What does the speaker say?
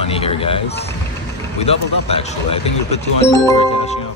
Money here, guys. We doubled up, actually. I think we put 200. We're cashing out.